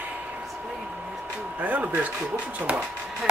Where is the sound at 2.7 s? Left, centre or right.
Right.